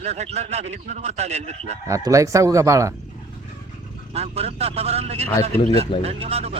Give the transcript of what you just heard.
साईडला लागलीतनच वरती आलेला दिसला. अरे तुला एक सांगू का बाळा? आणि परत तासाभरानं लगेच ऐकूनच घेत नाही. घेऊन आलो का?